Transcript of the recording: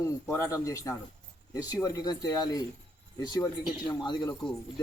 పోరాటం చేసినాడు. ఎస్సీ వర్గీకరణ చేయాలి, ఎస్సీ వర్గీకరించిన మాదిగలకు.